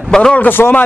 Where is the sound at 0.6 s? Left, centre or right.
Left.